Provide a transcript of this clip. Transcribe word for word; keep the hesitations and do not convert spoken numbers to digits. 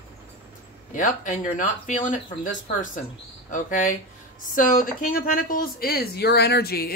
Yep, and you're not feeling it from this person, okay? So the King of Pentacles is your energy.